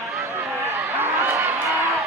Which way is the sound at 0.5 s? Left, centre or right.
Right.